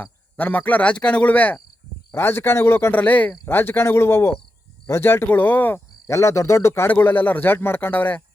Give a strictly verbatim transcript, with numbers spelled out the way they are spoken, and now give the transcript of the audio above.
ನನ್ನ ಮಕ್ಕಳ ರಾಜಕಾರಣಿಗಳುವೆ, ರಾಜಕಾರಣಿಗಳು ಕಂಡ್ರಲ್ಲಿ, ರಾಜಕಾರಣಿಗಳು ಅವು. ರೆಸಾರ್ಟ್ಗಳು ಎಲ್ಲ ದೊಡ್ಡ ದೊಡ್ಡ ಕಾಡುಗಳಲ್ಲೆಲ್ಲ ರೆಸಾರ್ಟ್ ಮಾಡ್ಕೊಂಡವ್ರೆ.